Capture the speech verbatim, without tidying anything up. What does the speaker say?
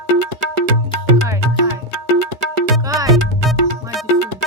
काय काय काय माझी सून.